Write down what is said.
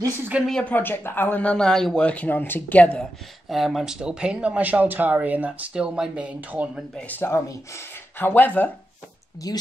This is going to be a project that Alan and I are working on together. I'm still painting up my Shaltari, and that's still my main tournament-based army. However, you